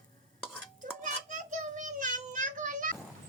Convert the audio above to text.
তুমি রান্না করো।